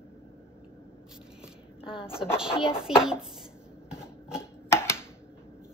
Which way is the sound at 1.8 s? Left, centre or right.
Left.